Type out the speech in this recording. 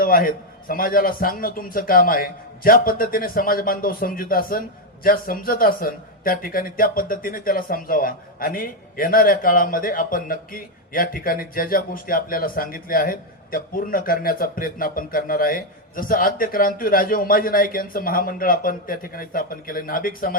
आहेत, समाजाला सांगणं तुमचं काम आहे. ज्या पद्धतीने समाज बांधव समजत असन, ज्या समजत असन त्या ठिकाणी त्या पद्धतीने त्याला समजावा आणि येणाऱ्या काळामध्ये आपण नक्की या ठिकाणी ज्या ज्या गोष्टी आपल्याला सांगितल्या आहेत त्या पूर्ण करण्याचा प्रयत्न आपण करणार आहे. जसं आद्य क्रांती राजे उमाजी नाईक यांचं महामंडळ आपण त्या ठिकाणी स्थापन केलं, नाभिक समाज.